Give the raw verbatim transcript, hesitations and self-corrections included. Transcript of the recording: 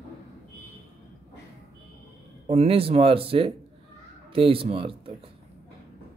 उन्नीस मार्च से तेईस मार्च तक।